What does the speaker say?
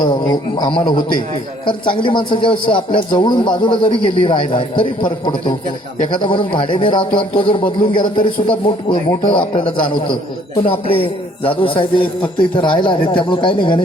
आम्हाला होते, कारण चांगली माणसं ज्यावेळेस आपल्या जवळून बाजूला जरी गेली राहायला तरी फरक पडतो. एखादा माणूस भाड्याने राहतो आणि तो जर बदलून गेला तरी सुद्धा मोठं आपल्याला जाणवतं. पण आपले जाधव साहेब हे फक्त इथं राहायला आले, त्यामुळे काही नाही. गणेश.